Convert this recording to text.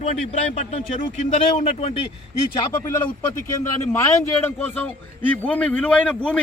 ఇబ్రాహీంపట్నం చెరువు కిందనే ఉన్నటువంటి ఈ చేప పిల్లల ఉత్పత్తి కేంద్రాన్ని మాయం చేయడం కోసం ఈ భూమి విలువైన భూమి.